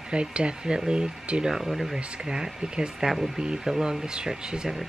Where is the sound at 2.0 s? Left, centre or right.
Centre.